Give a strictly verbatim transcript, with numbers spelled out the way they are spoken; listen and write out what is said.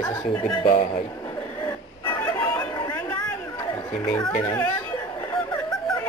Sa sugod bahay. Kasi maintenance.